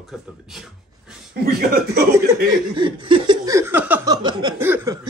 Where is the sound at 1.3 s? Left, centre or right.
Right.